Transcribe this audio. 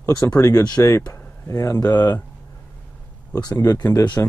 Looks in pretty good shape and looks in good condition.